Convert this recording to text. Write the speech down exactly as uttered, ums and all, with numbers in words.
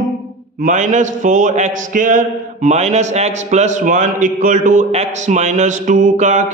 Minus four x square minus x plus one equal to x minus two का।